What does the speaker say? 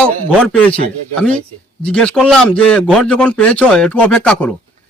ঘর পেয়েছে। আমি জিজ্ঞেস করলাম যে ঘর যখন পেয়েছো একটু অপেক্ষা করো।